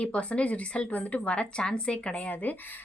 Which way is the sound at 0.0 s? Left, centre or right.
Left.